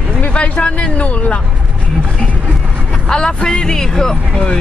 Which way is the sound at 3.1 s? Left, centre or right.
Centre.